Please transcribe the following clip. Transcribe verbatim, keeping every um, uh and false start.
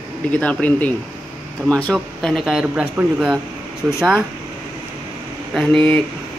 Digital printing. Termasuk teknik airbrush pun juga susah. Teknik.